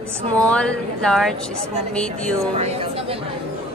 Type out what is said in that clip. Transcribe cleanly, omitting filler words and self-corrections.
Small, large, medium.